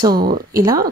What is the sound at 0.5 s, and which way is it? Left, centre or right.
Speech, centre.